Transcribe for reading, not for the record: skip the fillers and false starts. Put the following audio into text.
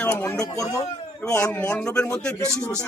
মণ্ডপ করব এবং মণ্ডপের মধ্যে বিশেষ বিশেষ।